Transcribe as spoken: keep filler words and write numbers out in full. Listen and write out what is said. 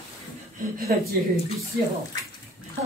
今儿笑。